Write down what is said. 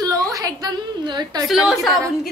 Slow है एकदम, slow साबुन की।